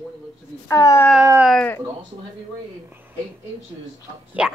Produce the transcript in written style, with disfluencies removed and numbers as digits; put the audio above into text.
But also heavy rain, 8 inches up to Yeah.